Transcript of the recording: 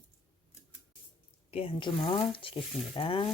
꽤 한 주먹 치겠습니다.